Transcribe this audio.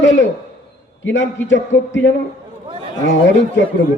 হলো। কি নাম, কি চক্রবর্তী জানো? অরূপ চক্রবর্তী।